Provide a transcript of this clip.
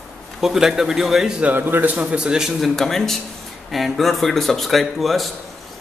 Hope you liked the video, guys. Do let us know if your suggestions and comments, and do not forget to subscribe to us.